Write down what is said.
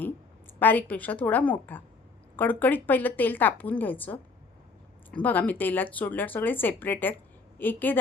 बारीकपेक्षा थोडा मोठा. कडकडीत पहिलं तेल तापवून घ्यायचं. बघा, मी तेलात सोडल्यावर सगळे सेपरेट आहेत. एके.